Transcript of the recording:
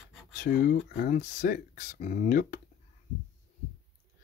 2 and 6. Nope.